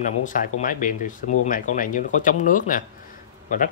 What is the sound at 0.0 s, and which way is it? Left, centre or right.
Speech, left.